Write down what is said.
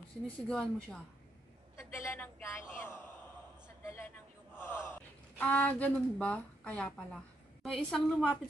Sinisigawan mo siya. Sa dala ng galit, sa dala ng lungkot. Ah, ganun ba? Kaya pala. May isang lumapit.